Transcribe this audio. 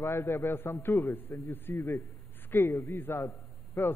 While there were some tourists, and you see the scale. These are